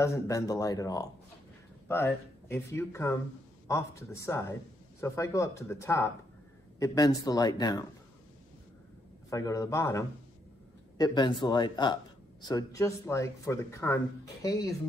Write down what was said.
Doesn't bend the light at all. But if you come off to the side, so if I go up to the top, it bends the light down. If I go to the bottom, it bends the light up. So just like for the concave